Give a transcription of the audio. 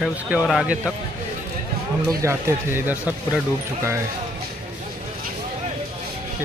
है उसके और आगे तक हम लोग जाते थे। इधर सब पूरा डूब चुका है।